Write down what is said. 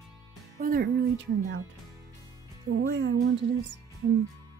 Whether it really turned out the way I wanted it, I'm